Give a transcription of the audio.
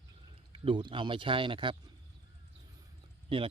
ดูดเอามาใช้นะครับ นี่แหละ